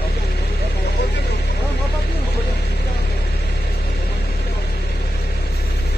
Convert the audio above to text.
Tamam, kapatıyorum.